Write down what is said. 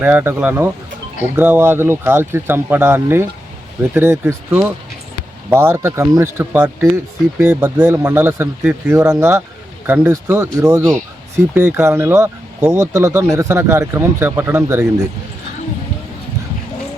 పర్యాటకులను ఉగ్రవాదులు కాల్చి చంపడాన్ని వ్యతిరేకిస్తూ భారత communist party CPI Badvel మండల సమితి తీవ్రంగా ఖండిస్తూ ఈరోజు సిపిఐ కాలనీలో కొవ్వొత్తులతో నిరసన కార్యక్రమం చేపట్టడం జరిగింది.